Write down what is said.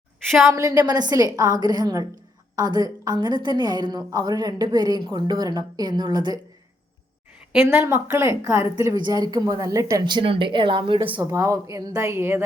ഷാമിലിന്റെ മനസ്സിലെ ആഗ്രഹങ്ങൾ അത് അങ്ങനെ തന്നെയായിരുന്നു, അവർ രണ്ടുപേരെയും കൊണ്ടുവരണം എന്നുള്ളത്. എന്നാൽ മക്കളെ കാര്യത്തിൽ വിചാരിക്കുമ്പോൾ നല്ല ടെൻഷനുണ്ട്. എളാമയുടെ സ്വഭാവം എന്തായി ഏതാ.